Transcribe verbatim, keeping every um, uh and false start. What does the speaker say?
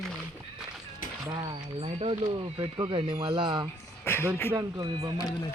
బా నైట్ అవుట్లు పెట్టుకోకండి, మళ్ళా దొరికిరనుకో మీ బొమ్మర్ది.